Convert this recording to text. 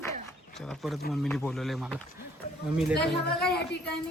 चला, परत मम्मीने बोलवलंय मला. मम्मी लय तर हे बघा, या ठिकाणी.